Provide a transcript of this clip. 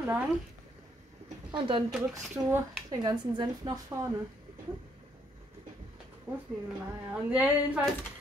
Lang. Und dann drückst du den ganzen Senf nach vorne. Profi, ja. Und jedenfalls.